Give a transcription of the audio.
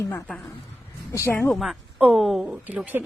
မှာပါအရမ်းကိုမှအိုးဒီလိုဖြစ်။